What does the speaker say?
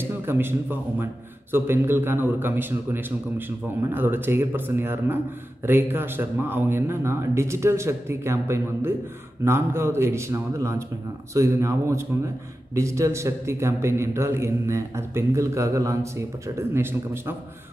National Commission for Women. So பெண்களுக்கான ஒரு commission இருக்கும், national commission for woman. அதோட சேர்பர்சன் யாருன்னா ரேகா சர்மா. அவங்க என்னன்னா டிஜிட்டல் சக்தி கேம்பெயின் வந்து 4வது எடிஷனாக வந்து லான்ச் பண்ணிருக்காங்க. ஸோ இது ஞாபகம் வச்சுக்கோங்க, டிஜிட்டல் சக்தி கேம்பெயின் என்றால் என்ன? அது பெண்களுக்காக லான்ச் செய்யப்பட்டது national commission of